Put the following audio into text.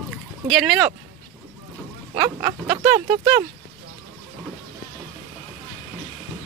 เย็นไหมลูก เอา ตกต้ม ตกต้ม